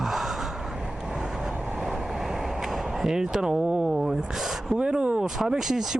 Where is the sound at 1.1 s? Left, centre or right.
Centre.